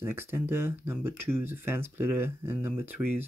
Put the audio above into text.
an extender, number 2 is a fan splitter, and number 3 is